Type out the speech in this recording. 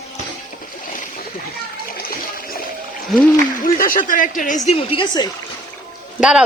উল্টা সাঁতার একটা রেস দিব, ঠিক আছে? দাঁড়াও।